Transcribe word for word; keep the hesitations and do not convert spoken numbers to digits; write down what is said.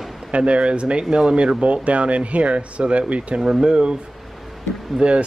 And there is an eight millimeter bolt down in here so that we can remove this.